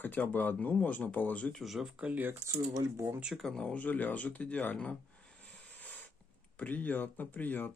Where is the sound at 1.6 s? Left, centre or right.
Centre.